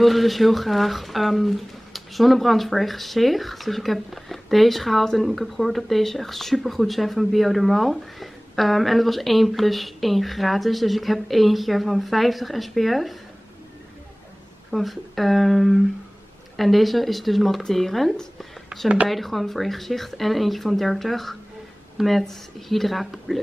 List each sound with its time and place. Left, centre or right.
0.0 s speech: centre
14.7 s speech: centre
18.7 s speech: centre
19.0 s speech: centre